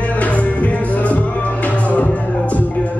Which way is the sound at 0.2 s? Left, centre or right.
Left.